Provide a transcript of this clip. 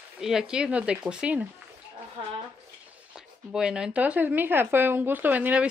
Y aquí es donde cocina. Ajá. Bueno, entonces, mija, fue un gusto venir a visitar.